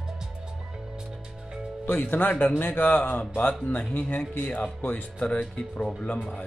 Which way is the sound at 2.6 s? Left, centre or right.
Left.